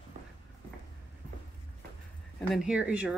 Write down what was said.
And then here is your